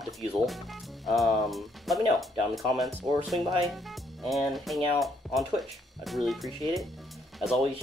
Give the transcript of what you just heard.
Diffusal, let me know down in the comments or swing by and hang out on Twitch. I'd really appreciate it. As always,